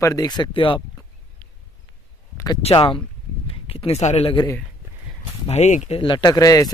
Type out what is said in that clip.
पर देख सकते हो आप, कच्चा आम कितने सारे लग रहे हैं भाई, लटक रहे हैं ऐसे।